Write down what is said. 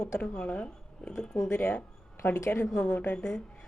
കുത്തണ കാള, ഇത് കുതിര, കടിക്കാനൊക്കെ വന്നോട്ടെ.